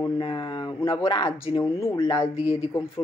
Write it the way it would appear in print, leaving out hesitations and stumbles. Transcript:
una voragine, un nulla di confronto.